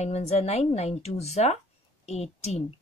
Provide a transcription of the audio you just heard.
9 1 za 9, 9 2 za 18.